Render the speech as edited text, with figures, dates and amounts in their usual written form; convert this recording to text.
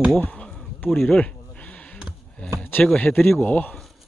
뿌리를 제거해 드리고.